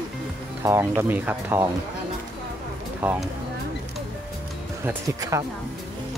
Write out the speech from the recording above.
ทองก็มีครับทอง ทอง สวัสดีครับ